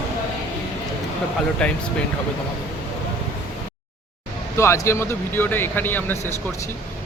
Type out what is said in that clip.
একটা ভালো time spend হবে তোমাদের। তো আজকের মতো ভিডিওটা এখানেই আমরা শেষ করছি।